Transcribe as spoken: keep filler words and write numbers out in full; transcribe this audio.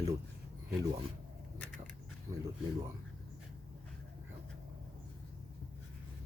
หลุดไม่หลวมนะครับไม่หลุดไม่หลวม ครับ